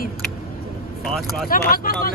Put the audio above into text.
Fast fast fast.